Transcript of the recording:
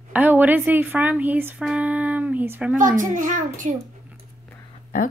Oh, what is he from? He's from a movie. Fox and the Hound too.